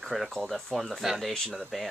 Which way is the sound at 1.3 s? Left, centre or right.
Centre.